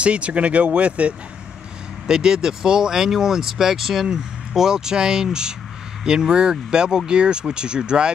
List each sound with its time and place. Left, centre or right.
0.0 s speech: right
2.0 s speech: centre